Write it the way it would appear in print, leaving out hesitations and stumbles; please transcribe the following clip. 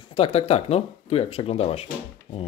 Tak, no. Tu jak przeglądałaś.